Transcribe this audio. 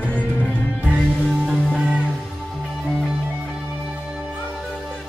(no speech)